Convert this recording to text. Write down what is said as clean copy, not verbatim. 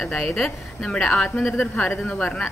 അതായത് നമ്മുടെ ആത്മനിർഭർ ഭാരത് എന്ന് പറഞ്ഞ